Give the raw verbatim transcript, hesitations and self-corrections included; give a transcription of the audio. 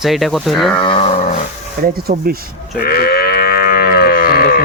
আচ্ছা, এটা কত হলো? এটা হচ্ছে চব্বিশ। চব্বিশ। সুন্দর।